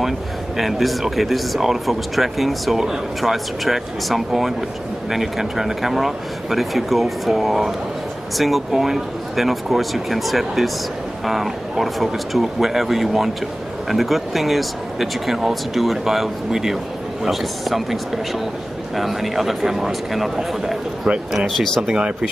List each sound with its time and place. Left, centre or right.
0.6 s speech: centre
21.5 s speech: centre
21.8 s speech: centre